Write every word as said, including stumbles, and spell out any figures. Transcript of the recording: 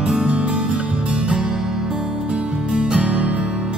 (no speech)